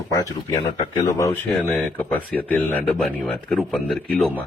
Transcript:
5 રૂપિયાનો ટકેલો ભાવ છે. અને કપાસિયા તેલના ડબ્બાની વાત કરું 15 કિલોમાં.